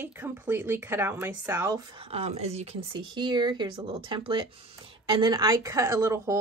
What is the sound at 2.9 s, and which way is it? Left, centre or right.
Speech, right.